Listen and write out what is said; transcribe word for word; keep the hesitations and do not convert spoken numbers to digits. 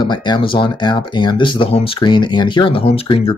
My Amazon app, and this is the home screen, and here on the home screen you're